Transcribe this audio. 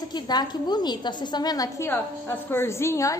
Que dá, que bonito. Vocês estão vendo aqui, ó, as corzinhas, olha.